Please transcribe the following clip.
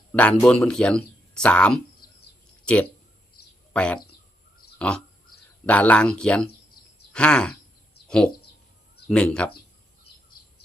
ด้านบนมันเขียน3 7 8เนาะ ด้านล่างเขียน5 6 1ครับ